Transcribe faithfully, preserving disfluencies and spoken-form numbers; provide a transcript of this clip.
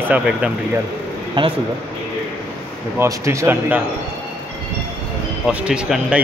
सब एकदम रियल है ना सुबह। देखो ऑस्ट्रिच का अंडा, ऑस्ट्रिच का अंडा।